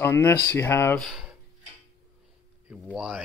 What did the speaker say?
On this, you have a Y.